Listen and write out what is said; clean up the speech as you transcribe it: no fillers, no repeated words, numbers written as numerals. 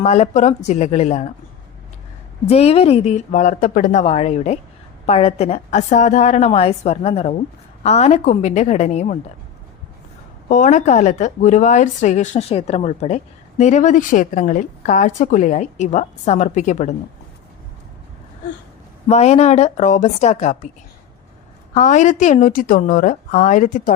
മലപ്പുറം ജില്ലകളിലാണ്. ജൈവ രീതിയിൽ വളർത്തപ്പെടുന്ന വാഴയുടെ പഴത്തിന് അസാധാരണമായ സ്വർണ്ണ നിറവും ആനക്കൊമ്പിന്റെ ഘടനയുമുണ്ട്. ഓണക്കാലത്ത് ഗുരുവായൂർ ശ്രീകൃഷ്ണ ക്ഷേത്രം ഉൾപ്പെടെ നിരവധി ക്ഷേത്രങ്ങളിൽ കാഴ്ചക്കുലയായി ഇവ സമർപ്പിക്കപ്പെടുന്നു. വയനാട് റോബസ്റ്റ കാപ്പി 1890 1900.